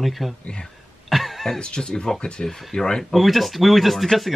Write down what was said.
Yeah. And it's just evocative, you're right? We were just discussing